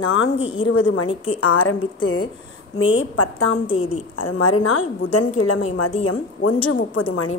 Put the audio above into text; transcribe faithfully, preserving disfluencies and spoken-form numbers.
நான்கு இருபது மணிக்கு ஆரம்பித்து மே பத்தாம் தேதி, அது மறுநாள் புதன்கிழமை மதியம் ஒன்று முப்பது மணி.